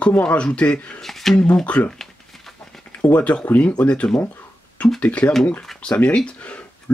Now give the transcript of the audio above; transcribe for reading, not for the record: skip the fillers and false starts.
Comment rajouter une boucle au water cooling. Honnêtement, tout est clair, donc ça mérite.